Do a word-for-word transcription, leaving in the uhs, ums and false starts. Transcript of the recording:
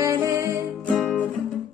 It.